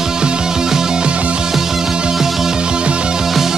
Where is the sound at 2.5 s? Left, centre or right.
Right.